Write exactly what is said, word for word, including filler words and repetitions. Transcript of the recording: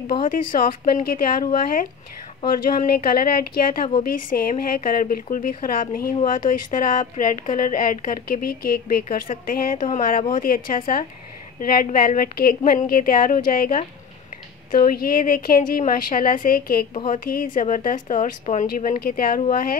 बहुत ही सॉफ्ट बन के तैयार हुआ है और जो हमने कलर ऐड किया था वो भी सेम है, कलर बिल्कुल भी ख़राब नहीं हुआ। तो इस तरह आप red colour add करके भी केक बेक कर सकते हैं। तो हमारा बहुत ही अच्छा सा red velvet cake बन के तैयार हो जाएगा। तो ये देखें जी, माशाल्लाह से केक बहुत ही ज़बरदस्त और स्पॉन्जी बन के तैयार हुआ है।